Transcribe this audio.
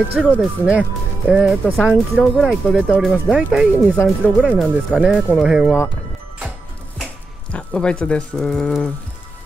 チゴですね。3キロぐらい取れております。だいたい2、3キロぐらいなんですかね、この辺は。あ、ウバイツです。